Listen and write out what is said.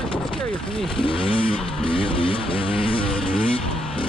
Scarier for me.